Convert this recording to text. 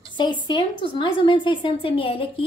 600, mais ou menos 600 ml aqui.